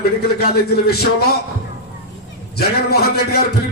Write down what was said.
Medical కాలేజీల విషయంలో జగన్మోహన్ రెడ్డి గారు.